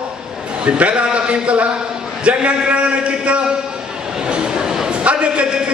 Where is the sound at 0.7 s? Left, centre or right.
Right.